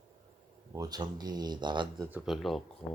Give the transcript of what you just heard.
뭐 전기 나간 데도 별로 없고.